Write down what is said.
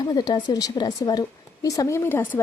మొదటి రాశి వృషభ రాశి వారు. ఈ సమయం ఈ రాశి